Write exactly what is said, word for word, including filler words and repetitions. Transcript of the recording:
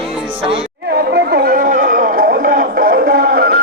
Shri.